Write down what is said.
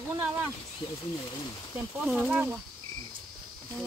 Laguna va. Sí, es una laguna. Se empoza el agua.